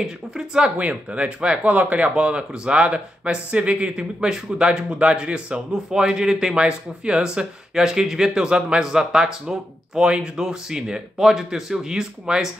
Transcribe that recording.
O Fritz aguenta, né? Tipo, coloca ali a bola na cruzada, mas você vê que ele tem muito mais dificuldade de mudar a direção. No forehand ele tem mais confiança, eu acho que ele devia ter usado mais os ataques no forehand do Sinner. Pode ter seu risco, mas